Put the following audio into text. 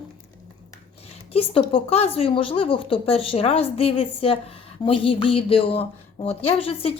Тісто показую, можливо, хто перший раз дивиться мої відео. От, я вже це